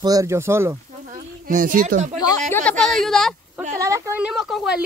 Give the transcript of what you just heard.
Poder yo solo. Necesito. Yo te puedo ayudar, porque la vez que vinimos con Juan.